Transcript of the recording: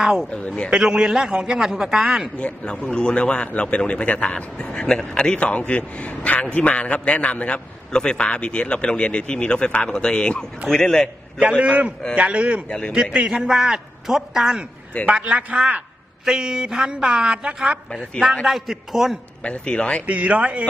เออเนี่ย เป็นโรงเรียนแรกของจังหวัดสมุทรปราการ เนี่ยเราเพิ่งรู้นะว่าเราเป็นโรงเรียนพระราชทาน นะครับอันที่สองคือทางที่มานะครับแนะนำนะครับรถไฟฟ้า BTS เราเป็นโรงเรียนเดียวที่มีรถไฟฟ้าเป็นของตัวเอง คุยได้เลย อย่าลืม รถไฟฟ้า อย่าลืม อย่าลืม 14ธันวาพบกัน เจอกัน บัตรราคา 4,000 บาทนะครับ ใบละ400 นั่งได้ 10 คน ใบละ400 400เอง